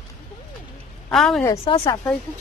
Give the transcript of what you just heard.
Aawahe soo sac Faysa.